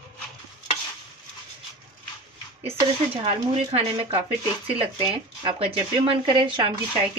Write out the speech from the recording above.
इस तरह से झालमुरी खाने में काफ़ी टेस्टी लगते हैं। आपका जब भी मन करे शाम की चाय के।